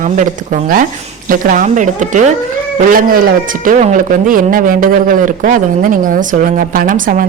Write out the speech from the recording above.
எடுத்துக்கோங்க. இந்த கிராம்பு எடுத்துட்டு உள்ளங்கையில் வச்சுட்டு உங்களுக்கு வந்து என்ன வேண்டுதல்கள் இருக்கோ அதை வந்து நீங்கள் வந்து சொல்லுங்கள். பணம்.